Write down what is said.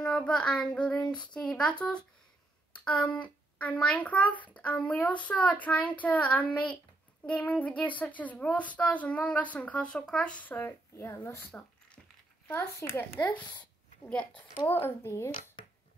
Robot and Bloons TD Battles, and Minecraft. We also are trying to make gaming videos such as Brawl Stars, Among Us, and Castle Crush. So yeah, let's start. First, you get this. You get four of these.